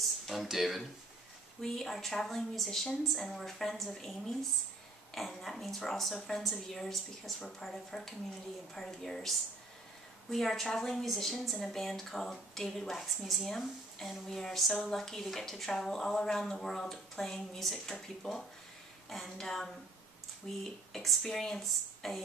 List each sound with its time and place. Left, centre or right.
0.3 s a woman's voice: centre
1.6 s a woman's voice: centre
10.3 s a woman's voice: centre